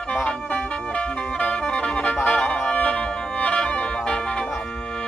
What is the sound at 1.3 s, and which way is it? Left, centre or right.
Music, left.